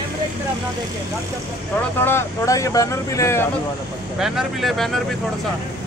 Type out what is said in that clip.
थोड़ा थोड़ा थोड़ा ये बैनर भी ले अहमद, बैनर भी ले, बैनर भी थोड़ा सा।